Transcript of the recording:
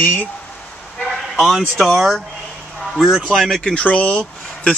OnStar, rear climate control. The